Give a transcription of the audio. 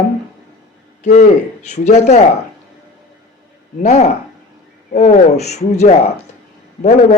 কে, সুজাতা? না, ও সুজাত, বলো।